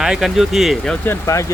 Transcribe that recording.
ายกันอยู่ที่เดี๋ยวเชิญป๋า